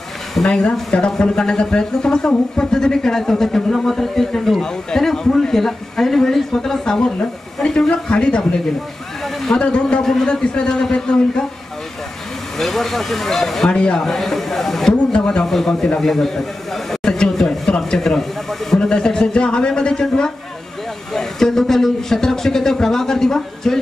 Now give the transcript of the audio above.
पुन्हा एकदा त्याला फुल करण्याचा प्रयत्न, थोडासा हुक पद्धतीने खेळायचा होता चेंडूला, मात्र ते चेंडू त्याने फुल केला आणि वेळी स्वतःला सावरलं आणि चेंडूला खाली दाबलं गेलं. मात्र दोन धाव पूर्ण, तिसऱ्या धावाचा प्रयत्न होईल का? आणि या दोन धावा धावफलकावरती लागल्या जातात. सज्ज होतोय रामचंद्र गोलंदाज सज्ज, हवेमध्ये चेंडू, चेंडू खाली क्षेत्ररक्षक येतोय प्रभाकर दिवा.